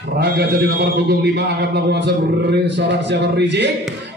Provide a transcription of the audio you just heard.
Rangga jadi nomor punggung 5 akan melakukan seorang siapa Rizik.